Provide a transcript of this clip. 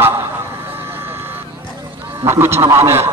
நட்புச்சின்னமான.